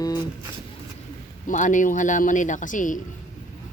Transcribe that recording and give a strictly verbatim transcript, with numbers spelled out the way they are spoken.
Maano yung halaman nila kasi.